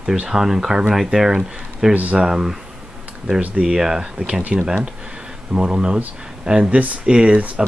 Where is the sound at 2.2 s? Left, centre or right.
Centre.